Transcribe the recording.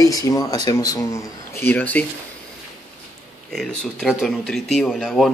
Hacemos un giro así. El sustrato nutritivo, el abono.